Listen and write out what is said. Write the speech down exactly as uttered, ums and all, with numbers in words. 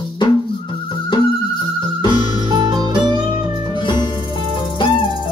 (no speech)